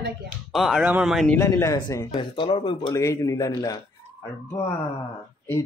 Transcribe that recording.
অঁ, আৰু আমাৰ মায়ে নীলা নীলা হৈ আছে, তলৰ পৰা ওপৰলৈকে, এইটো নীলা নীলা। আৰু বাহ, এই।